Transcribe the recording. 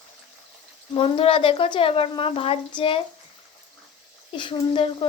বন্ধুরা দেখেছো, এবার মা ভাজছে কি সুন্দর করে।